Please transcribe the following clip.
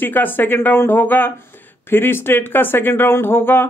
का second round होगा, फिर स्टेट का सेकंड राउंड होगा।